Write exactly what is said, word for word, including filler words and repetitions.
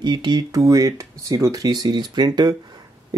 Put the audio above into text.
E T two eight zero three series printer.